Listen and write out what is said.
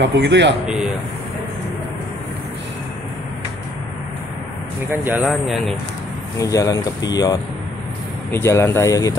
Gabung itu ya? Iya. Ini kan jalannya nih. Ini jalan ke Piot. Ini jalan raya kita.